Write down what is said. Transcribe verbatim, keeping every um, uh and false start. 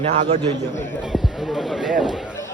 ને આગળ જોઈ લો.